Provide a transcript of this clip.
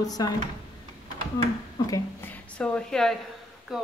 Outside. Okay, so here I go.